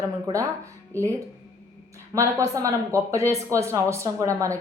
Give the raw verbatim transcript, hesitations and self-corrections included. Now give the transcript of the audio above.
కూడా లేదు. మన కోసం మనం గొప్ప చేసుకోవాల్సిన అవసరం కూడా మనకి.